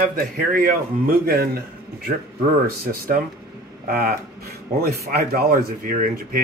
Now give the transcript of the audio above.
Have the Hario Mugen drip brewer system. Only $5 if you're in Japan.